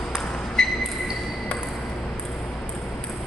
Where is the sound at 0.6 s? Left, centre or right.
Centre.